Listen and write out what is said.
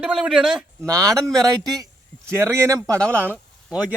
അടിപൊളി വീഡിയോ. നാടൻ വെറൈറ്റി ചെറിയ ഇനം പടവലാണ്. നോക്കിയാ.